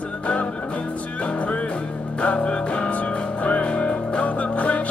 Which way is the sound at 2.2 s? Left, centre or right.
Left.